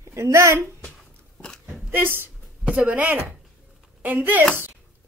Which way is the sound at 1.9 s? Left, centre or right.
Right.